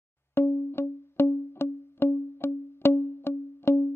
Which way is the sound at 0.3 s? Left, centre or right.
Left.